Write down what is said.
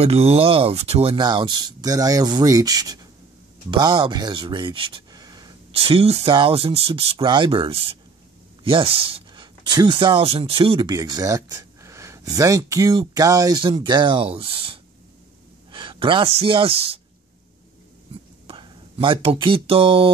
Would love to announce that I have reached, Bob has reached, 2,000 subscribers. Yes, 2,002 to be exact. Thank you, guys and gals. Gracias, my poquito.